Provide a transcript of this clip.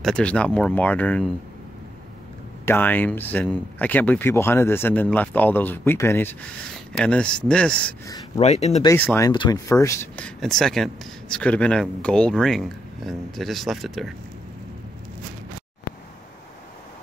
That there's not more modern dimes, and I can't believe people hunted this and then left all those wheat pennies. And this right in the baseline between first and second, this could have been a gold ring, and they just left it there.